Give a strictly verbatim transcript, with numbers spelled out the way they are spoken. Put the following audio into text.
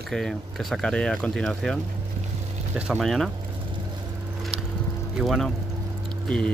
Que, que sacaré a continuación esta mañana. Y bueno, y